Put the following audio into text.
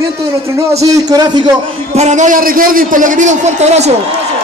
De nuestro nuevo sello discográfico, Paranoia Recording, por lo que pido un fuerte abrazo.